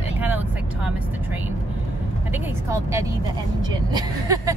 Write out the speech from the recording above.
It kind of looks like Thomas the Train. I think he's called Eddie the Engine.